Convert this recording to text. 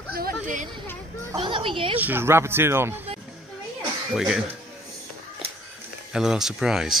No, it didn't. Oh, that were you. She's rabbiting on. What are you getting? LOL surprise.